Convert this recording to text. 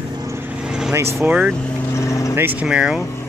Nice Ford, nice Camaro.